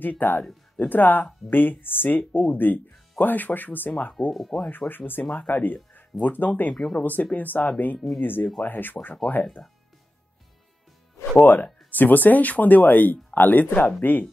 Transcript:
Hereditário? Letra A, B, C ou D? Qual a resposta que você marcou ou qual a resposta que você marcaria? Vou te dar um tempinho para você pensar bem e me dizer qual é a resposta correta. Ora, se você respondeu aí a letra B,